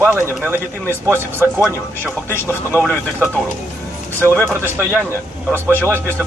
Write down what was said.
Ухвалення в нелегітимний спосіб законів, що фактично встановлюють диктатуру. Силове протистояння розпочалось після.